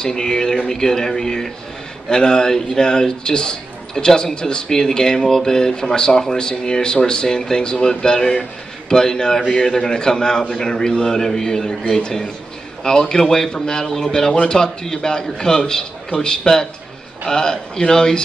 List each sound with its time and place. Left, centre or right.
0.0 s a man's voice: centre
14.3 s a man's voice: left